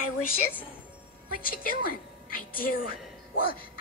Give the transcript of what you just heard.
Wishes? What you doing? I do. Well,